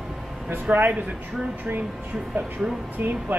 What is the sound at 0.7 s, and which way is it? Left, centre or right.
Speech, right.